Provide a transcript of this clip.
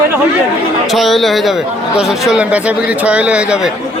6 হলে হয়ে যাবে। দর্শক শুনলেন, বেচা বিক্রি 6 হলে হয়ে যাবে।